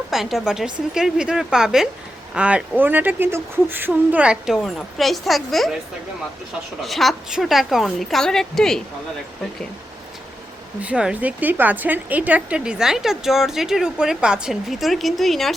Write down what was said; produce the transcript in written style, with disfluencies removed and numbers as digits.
প্যান্টটা বাটার সিল্কের ভিতরে পাবেন। আর ওড়নাটা কিন্তু খুব সুন্দর একটা ওড়না। প্রাইস থাকবে? প্রাইস থাকবে মাত্র 700 টাকা। 700 টাকা অনলি। কালার একটাই? কালার একটাই। ওকে ভিউয়ার্স, দেখতেই পাচ্ছেন এটা একটা ডিজাইন, এটা জর্জেটের উপরে পাচ্ছেন, ভিতরে কিন্তু ইনার।